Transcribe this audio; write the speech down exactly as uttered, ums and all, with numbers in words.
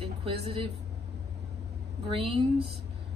Inquisitive Greens.